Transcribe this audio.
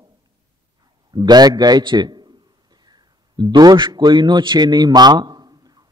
ગાયક ગાય છે, દોષ કોઈનો છે નહીં માં.